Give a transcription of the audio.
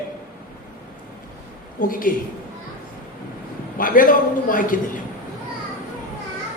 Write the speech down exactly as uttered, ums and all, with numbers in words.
നോക്കിക്കേ, വേദമൊന്നും വായിക്കുന്നില്ല.